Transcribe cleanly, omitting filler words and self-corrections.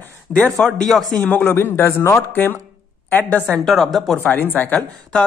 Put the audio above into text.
Therefore, deoxyhemoglobin does not come at the center of the porphyrin cycle.